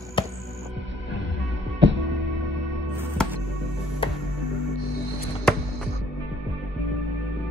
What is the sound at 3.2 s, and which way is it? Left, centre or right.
Music, centre.